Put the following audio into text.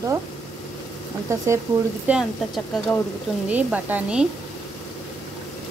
అంతసేపు ఉడికితే అంత చక్కగా ఉడుకుతుంది బఠానీ.